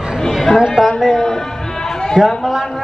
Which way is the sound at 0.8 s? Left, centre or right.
Centre.